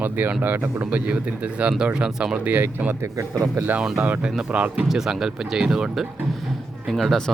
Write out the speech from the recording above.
സമൃദ്ധി ഉണ്ടാകട്ടെ. കുടുംബജീവിതത്തിൽ സന്തോഷം, സമൃദ്ധി, ഐക്യമത്യം, കെട്ടുറപ്പെല്ലാം ഉണ്ടാകട്ടെ എന്ന് പ്രാർത്ഥിച്ച് സങ്കല്പം ചെയ്തുകൊണ്ട് നിങ്ങളുടെ.